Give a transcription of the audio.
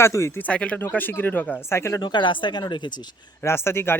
তুই তুই সাইকেলটা ঢোকা, শিগগিরই ঢোকা। সাইকেলটা ঢোকা, রাস্তায় কেন রেখেছিস? রাস্তা দিয়ে গাড়ি।